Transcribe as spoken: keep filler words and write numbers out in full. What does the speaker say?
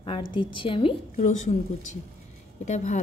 আর দিচ্ছি আমি রসুন কুচি। এটা ভালো।